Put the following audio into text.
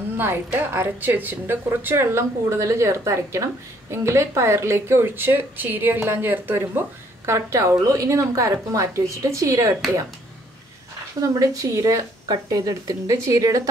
നന്നായിട്ട് അരച്ച് വെച്ചിട്ടുണ്ട്. കുറച്ച് വെള്ളം കൂടുതൽ ചേർത്ത് അരയ്ക്കണം, എങ്കിലേ പയറിലേക്ക് ഒഴിച്ച് ചീരയെല്ലാം ചേർത്ത് വരുമ്പോൾ കറക്റ്റ് ആവുള്ളൂ. ഇനി നമുക്ക് അരപ്പ് മാറ്റി വെച്ചിട്ട് ചീര കട്ട് ചെയ്യാം. അപ്പോൾ നമ്മുടെ ചീര കട്ട് ചെയ്തെടുത്തിട്ടുണ്ട്. ചീരയുടെ